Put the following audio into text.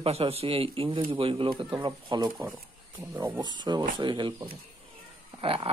পাশাপাশি এই ইংরেজি বইগুলোকে তোমরা ফলো করো, তোমাদের অবশ্যই অবশ্যই হেল্প হবে। আর।